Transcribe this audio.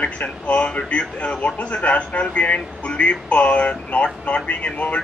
What was the rationale behind Kuldeep not being involved?